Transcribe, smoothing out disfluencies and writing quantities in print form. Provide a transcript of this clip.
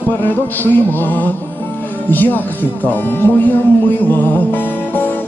Перед очима, як ти там, моя мила?